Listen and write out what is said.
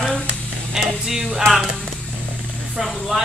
And do from light.